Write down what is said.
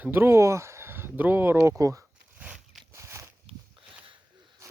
Другого року.